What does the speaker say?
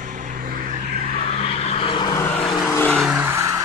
(no speech)